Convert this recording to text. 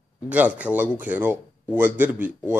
qaadka lagu keeno. Waa derbi.